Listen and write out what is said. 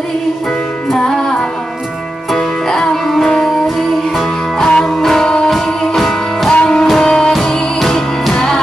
Now I'm ready, I'm ready, I'm ready now.